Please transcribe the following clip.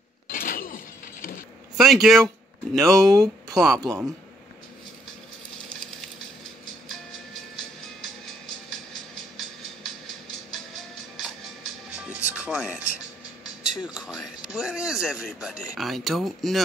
Thank you. No problem. It's quiet. Too quiet. Where is everybody? I don't know.